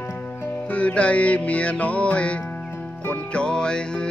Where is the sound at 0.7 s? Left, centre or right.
Centre.